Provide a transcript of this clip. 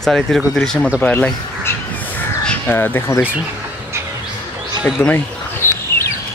चारैतिरको दृश्य म तपाईँहरूलाई देखाउँदैछु। एकदमै।